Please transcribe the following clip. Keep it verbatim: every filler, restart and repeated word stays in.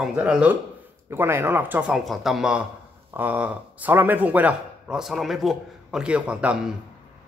Rất là lớn. Cái con này nó lọc cho phòng khoảng tầm uh, sáu mươi lăm mét vuông quay đầu. Đó, sáu mươi lăm mét vuông. Con kia khoảng tầm.